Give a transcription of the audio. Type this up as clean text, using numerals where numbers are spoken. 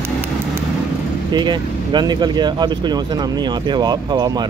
ठीक है, गंद निकल गया। अब इसको जो है ना हमने यहाँ पे हवा मार।